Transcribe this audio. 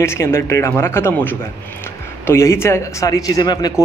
के अंदर ट्रेड हमारा ख़त्म हो चुका है। तो यही सारी चीज़ें मैं अपने।